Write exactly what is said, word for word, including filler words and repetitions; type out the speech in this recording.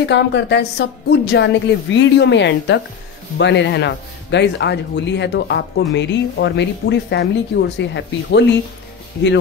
काम करता है, सब कुछ जानने के लिए वीडियो में एंड तक बने रहना। गाइज आज होली है तो आपको मेरी और मेरी पूरी फैमिली की ओर से हैप्पी होली।